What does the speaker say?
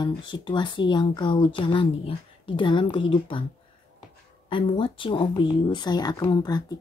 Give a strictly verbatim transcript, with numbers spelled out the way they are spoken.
Situasi yang kau jalani ya di dalam kehidupan. I'm watching over you, saya akan memperhatikan.